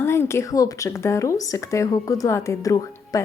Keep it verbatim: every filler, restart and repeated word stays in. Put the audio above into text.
Маленький хлопчик Дарусик та його кудлатий друг.